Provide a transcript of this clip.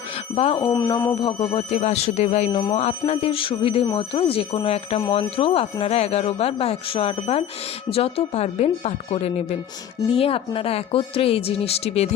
বা ওম নমো ভগবতে বাসুদেবায় নমঃ, আপনাদের সুবিধে মতো যে কোনো একটা মন্ত্রও আপনারা 11 বার বা 108 বার যত পারবেন পাঠ করে নেবেন। নিয়ে আপনারা একত্রে এই জিনিসটি বেঁধে।